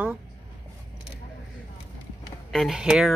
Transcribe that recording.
And hair.